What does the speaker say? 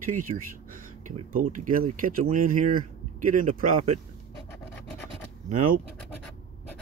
Teasers. Can we pull it together? Catch a win here. Get into profit. Nope.